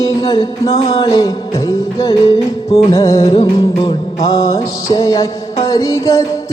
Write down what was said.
നിങ്ങൾ നാളെ കൈകൾ പുണരുമ്പോൾ ആശയായി അരികത്ത്.